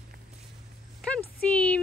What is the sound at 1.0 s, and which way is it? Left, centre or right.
Speech, centre.